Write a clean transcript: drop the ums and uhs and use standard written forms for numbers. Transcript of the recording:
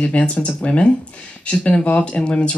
The advancement of women. She's been involved in women's